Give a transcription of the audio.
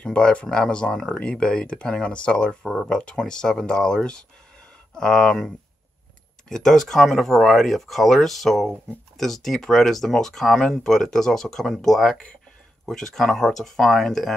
You can buy it from Amazon or eBay, depending on the seller, for about $27. It does come in a variety of colors, so this deep red is the most common, but it does also come in black, which is kind of hard to find.